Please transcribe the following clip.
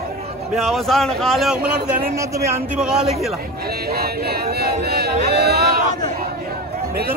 මේ අවසාන කාලය උඹලට දැනෙන්නේ නැද්ද මේ අන්තිම කාලේ කියලා? මෙතන.